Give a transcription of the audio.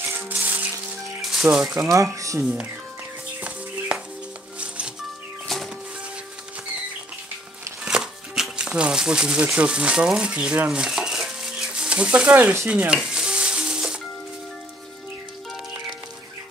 Так, она синяя. Так, очень зачетные колонки, реально. Вот такая же синяя.